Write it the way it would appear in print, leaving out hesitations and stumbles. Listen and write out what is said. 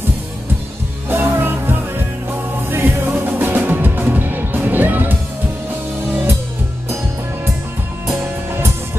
Laura, I'm coming home to you.